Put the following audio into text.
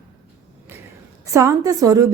சாந்த ஸ்வரூபி.